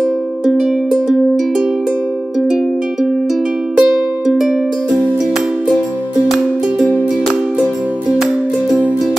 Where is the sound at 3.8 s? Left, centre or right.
Centre.